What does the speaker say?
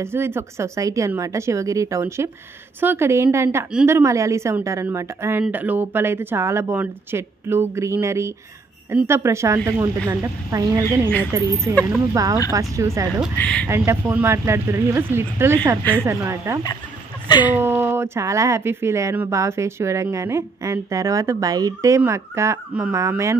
ఇది ఒక సొసైటీ అనమాట, శివగిరి టౌన్షిప్. సో ఇక్కడ ఏంటంటే అందరూ మలయాళీసే ఉంటారనమాట. అండ్ లోపలైతే చాలా బాగుంటుంది, చెట్లు, గ్రీనరీ, ఎంత ప్రశాంతంగా ఉంటుందంటే. ఫైనల్గా నేనైతే రీచ్ అయ్యాను. మా బావ ఫస్ట్ చూశాడు, అంటే ఫోన్ మాట్లాడుతున్నారు. He was literally surprise అనమాట. సో చాలా హ్యాపీ ఫీల్ అయ్యాను మా బావ ఫేస్ చూడంగానే. అండ్ తర్వాత బయటే మా అక్క, మా మామయ్య.